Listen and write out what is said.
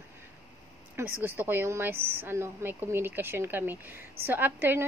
Mas gusto ko yung mas ano, may communication kami. So after nun,